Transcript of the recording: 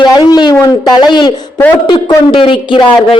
அள்ளி உன் தலையில் போட்டுக் கொண்டிருக்கிறார்கள்.